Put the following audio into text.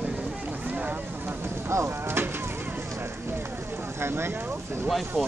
เอ้า ถ่ายไหม ถือว่าไอโฟน